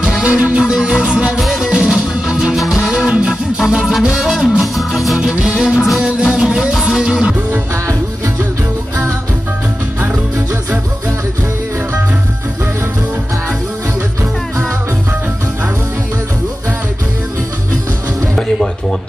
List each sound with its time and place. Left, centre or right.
0.0 s music: centre
3.1 s music: right
3.5 s music: centre
5.3 s music: centre
18.3 s music: centre